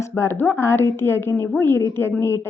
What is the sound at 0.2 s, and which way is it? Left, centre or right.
A woman's voice, left.